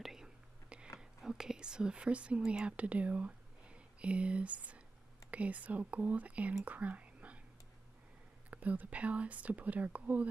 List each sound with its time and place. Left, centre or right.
0.0 s whispering: centre
0.9 s speech: centre
6.6 s whispering: centre
8.5 s speech: centre